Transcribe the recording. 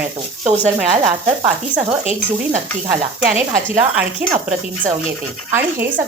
मिळतो. तो जर मिळाला तर पातीसह एक जुडी नक्की घाला, त्याने भाजीला आणखीन अप्रतिम चव येते. आणि हे सगळं.